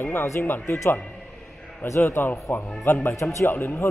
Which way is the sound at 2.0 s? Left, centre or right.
Left.